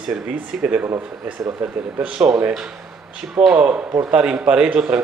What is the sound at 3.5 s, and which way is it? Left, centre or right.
Speech, centre.